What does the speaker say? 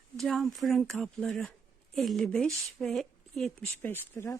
Cam fırın kapları 55 ve 75 lira.